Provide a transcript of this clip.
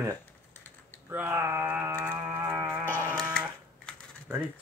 Ready?